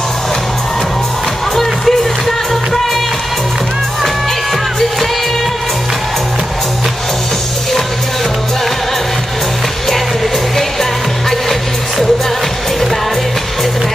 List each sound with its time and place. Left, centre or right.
1.6 s music: centre